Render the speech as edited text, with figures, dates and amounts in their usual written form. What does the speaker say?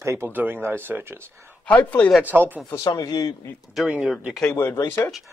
People doing those searches. Hopefully that's helpful for some of you doing your keyword research.